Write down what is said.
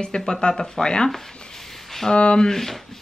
Este pătată foaia.